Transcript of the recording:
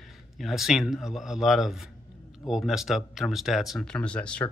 You know, I've seen a lot of old messed up thermostats and thermostat